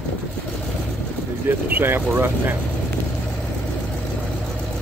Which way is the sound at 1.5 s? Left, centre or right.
Right.